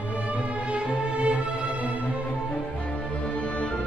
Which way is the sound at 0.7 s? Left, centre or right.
Right.